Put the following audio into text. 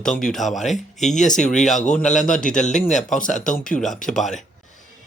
အသုံးပြုထားပါတယ်။ AESA radar ကိုနှစ်လမ်းသွား data link နဲ့ပေါင်းစပ်အသုံးပြုတာဖြစ်ပါတယ်။